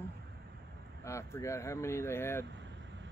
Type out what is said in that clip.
I forgot how many they had.